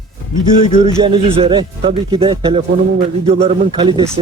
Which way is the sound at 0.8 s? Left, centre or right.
Centre.